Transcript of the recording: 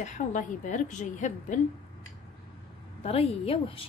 تاعها الله يبارك جاي يهبل، طرية وهشيشه.